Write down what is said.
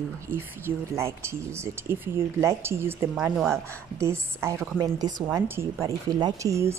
If you'd like to use it. If you'd like to use the manual, this I recommend this one to you. But if you like to use